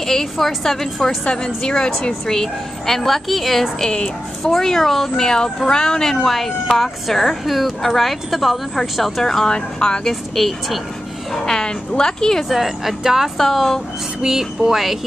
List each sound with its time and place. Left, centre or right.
0.0 s a woman's voice: centre
1.0 s speech: centre
3.8 s speech: left
4.6 s a woman's voice: centre
9.2 s speech: centre
10.0 s a woman's voice: centre
12.4 s speech: centre
13.4 s speech: centre
14.2 s speech: centre